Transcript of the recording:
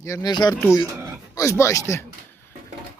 Я не жартую. Ось бачите.